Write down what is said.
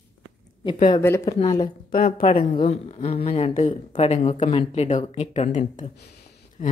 ಇಪ್ಪ ಬೆಲೆ ಪಿರ್ನಾಲ್ ಇಪ್ಪ ಪಡಂಗು ಮഞ്ഞാണ്ട് പടങ്ങും കമൻറ്റിലിടോ ഇട്ടോണ്ടിന്ത്.